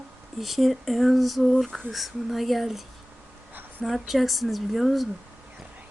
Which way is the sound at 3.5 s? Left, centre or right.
Right.